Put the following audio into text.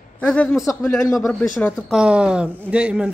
أثاث مستقبل العلمة بربي إن شاء الله تبقى دائما.